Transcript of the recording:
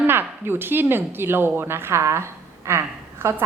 หนักอยู่ที่ 1 กิโลนะคะ อ่ะเข้าใจ